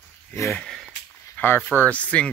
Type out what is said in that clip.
Yeah. Her first single.